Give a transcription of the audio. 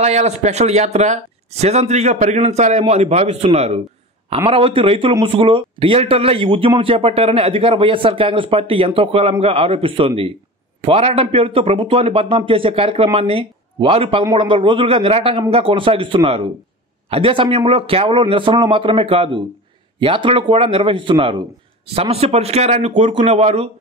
ఆలయాల స్పెషల్ యాత్ర సీజన్ 3గా పరిగణించాలేమో అని భావిస్తున్నారు. అమరావతి రైతుల ముసుగులో రియల్టర్ల ఈ ఉద్యమం చేపట్టారని అధికార వైఎస్ఆర్ కాంగ్రెస్ పార్టీ ఎంతో కాలంగా ఆరోపిస్తోంది. పోరాటం పేరుతో ప్రభుత్వాన్ని బద్నాం చేసే కార్యక్రమాన్ని వారు 1300 రోజులుగా నిరాటంకంగా కొనసాగిస్తున్నారు. అదే సమయంలో కేవలం నిరసనలు మాత్రమే కాదు, యాత్రలు కూడా నిర్వహిస్తున్నారు. సమస్య పరిష్కారాన్ని కోరుకునేవారు.